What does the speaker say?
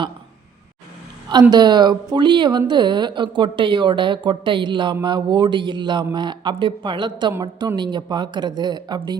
அந்த புளியை வந்து கொட்டையோட, கொட்டை இல்லாமல், ஓடு இல்லாமல் அப்படியே பழத்தை மட்டும் நீங்கள் பார்க்குறது.